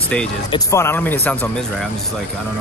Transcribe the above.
Stages. It's fun. I don't mean to sound so miserable. I'm just like, I don't know.